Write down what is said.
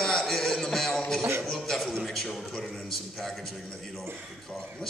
That in the mail. We'll definitely make sure we put it in some packaging that you don't get caught. Unless